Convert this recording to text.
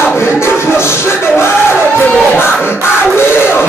If you send the word unto me, I will.